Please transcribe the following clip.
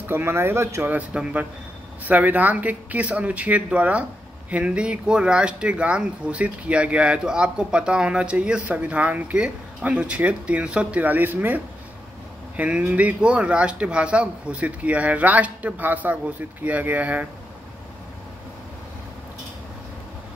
कब मनाया जाता है? 14 सितंबर। संविधान के किस अनुच्छेद द्वारा हिंदी को राष्ट्रीय गान घोषित किया गया है? तो आपको पता होना चाहिए संविधान के अनुच्छेद 343 में हिंदी को राष्ट्रभाषा घोषित किया है, राष्ट्रभाषा घोषित किया गया है।